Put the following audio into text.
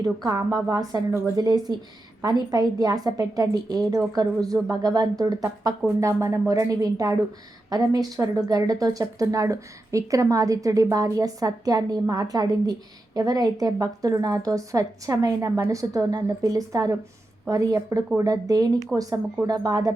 మీరు కామవాసనను వదిలేసి పనిపై ధ్యాస పెట్టండి. ఏదో ఒక రోజు భగవంతుడు తప్పకుండా మన మొరని వింటాడు. పరమేశ్వరుడు గరుడతో చెప్తున్నాడు. విక్రమాదిత్యుడి భార్య సత్యాన్ని మాట్లాడింది. ఎవరైతే భక్తులు నాతో స్వచ్ఛమైన మనసుతో నన్ను పిలుస్తారో వారు ఎప్పుడు కూడా దేనికోసం కూడా బాధ.